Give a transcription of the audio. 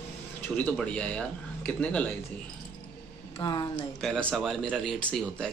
छुरी तो बढ़िया है यार, कितने का लाई थी? कहाँ लाई? पहला सवाल मेरा रेट से ही होता है।